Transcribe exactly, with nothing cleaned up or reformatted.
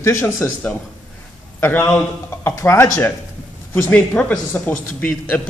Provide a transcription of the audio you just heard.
Competition system around a project whose main purpose is supposed to be a